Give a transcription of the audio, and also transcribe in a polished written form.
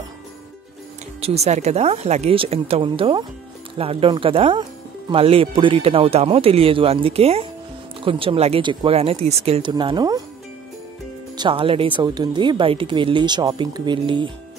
చూశారు కదా లగేజ్ ఎంత ఉందో. లాక్డౌన్ కదా, మళ్ళీ ఎప్పుడు రిటర్న్ అవుతామో తెలియదు, అందుకే కొంచెం లగేజ్ ఎక్కువగానే తీసుకెళ్తున్నాను. చాలా డేస్ అవుతుంది బయటికి వెళ్ళి షాపింగ్కి వెళ్ళి.